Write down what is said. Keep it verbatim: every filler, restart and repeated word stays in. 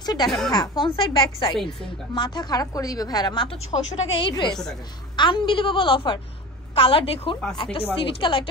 দেখেন হ্যাঁ, front side back side. Same same কাজ। মাথা খারাপ করে দিবে ভাইরা, মাত্র ছয়শো টাকা এই dress, unbelievable offer. Colour দেখুন, একটা সিভিট কালার, একটা।